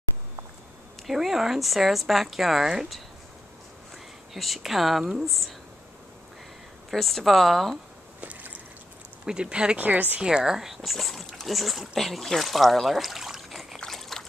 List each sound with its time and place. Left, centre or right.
1.0 s speech: centre
4.3 s speech: centre
6.9 s speech: centre
8.2 s a sound: right
9.2 s speech: centre
9.8 s speech: right
10.2 s speech: centre
13.7 s trickle: centre